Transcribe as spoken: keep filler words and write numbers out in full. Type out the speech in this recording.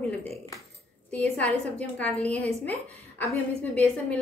भी लग जाएगी। तो ये सारी सब्जी हम काट लिए हैं इसमें। अभी हम इसमें बेसन मिला।